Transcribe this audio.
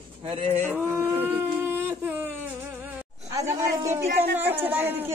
अरे। आज हमारे बेटी का नाच है, देखिए।